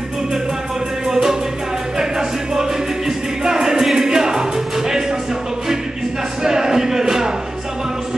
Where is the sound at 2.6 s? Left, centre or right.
Centre.